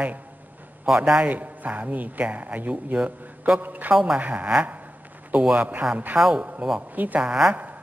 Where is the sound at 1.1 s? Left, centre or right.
Right.